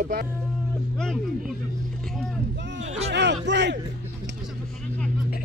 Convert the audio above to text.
Out, break!